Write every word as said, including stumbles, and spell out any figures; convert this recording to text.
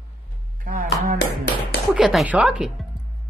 Caralho, velho. Por quê? Tá em choque?